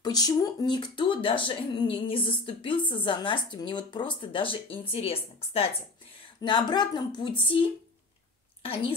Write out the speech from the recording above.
Почему никто даже не заступился за Настю? Мне вот просто даже интересно. Кстати, на обратном пути они